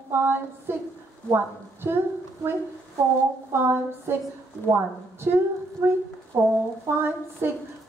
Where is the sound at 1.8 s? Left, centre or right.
Right.